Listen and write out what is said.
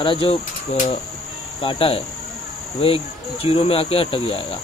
हमारा जो कांटा है वो एक जीरो में आके अटक जाएगा।